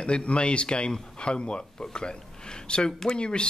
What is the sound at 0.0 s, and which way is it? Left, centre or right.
A man's voice, left.